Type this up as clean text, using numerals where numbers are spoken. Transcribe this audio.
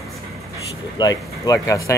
Like I was saying.